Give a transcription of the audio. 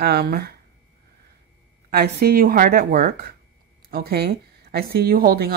I see you hard at work, okay? I see you holding